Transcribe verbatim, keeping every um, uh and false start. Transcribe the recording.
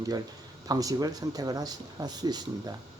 연결 방식을 선택을 할 수 있습니다.